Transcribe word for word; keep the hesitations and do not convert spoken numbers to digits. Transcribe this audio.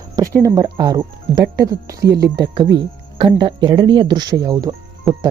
ಪ್ರಶ್ನೆ ನಂಬರ್ ಆರು, ಬೆಟ್ಟದ ತುದಿಯಲ್ಲಿದ್ದ ಕವಿ ಕಂಡ ಎರಡನೆಯ ದೃಶ್ಯ ಯಾವುದು? ಉತ್ತರ.